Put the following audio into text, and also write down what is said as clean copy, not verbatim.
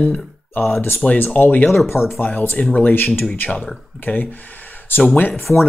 Displays all the other part files in relation to each other, okay? So for an